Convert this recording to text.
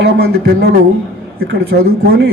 మంది పిల్లలు ఇక్కడ చదువుకొని.